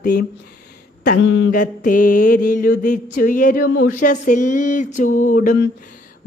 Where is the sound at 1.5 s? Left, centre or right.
Left.